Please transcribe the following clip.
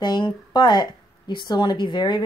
thing, but you still want to be very,